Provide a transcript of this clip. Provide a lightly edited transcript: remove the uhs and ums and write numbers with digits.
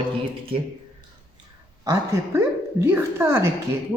Дітки. А тепер ліхтарики.